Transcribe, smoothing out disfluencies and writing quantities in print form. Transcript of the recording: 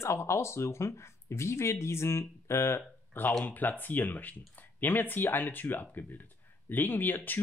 Auch aussuchen, wie wir diesen Raum platzieren möchten. Wir haben jetzt hier eine Tür abgebildet. Legen wir Tür